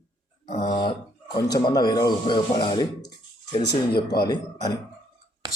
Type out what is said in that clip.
కొంచెమన్నా వేరే వాళ్ళకి ఉపయోగపడాలి, తెలిసింది చెప్పాలి అని.